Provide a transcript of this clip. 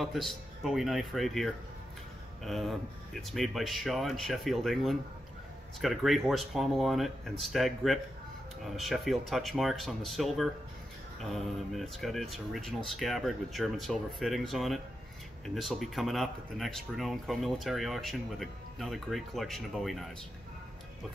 This Bowie knife right here. It's made by Shaw in Sheffield, England. It's got a great horse pommel on it and stag grip, Sheffield touch marks on the silver, and it's got its original scabbard with German silver fittings on it. And this will be coming up at the next Bruneau & Co. military auction with another great collection of Bowie knives. Look